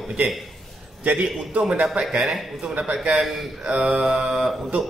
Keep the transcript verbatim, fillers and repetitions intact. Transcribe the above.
Okey. Jadi untuk mendapatkan eh untuk mendapatkan uh, untuk.